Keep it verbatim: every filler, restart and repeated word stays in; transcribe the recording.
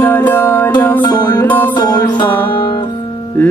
La la la sol la sol fa.